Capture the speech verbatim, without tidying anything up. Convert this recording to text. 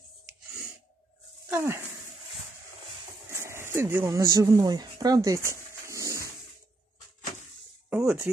А, все дело наживное, правда ведь? Вот.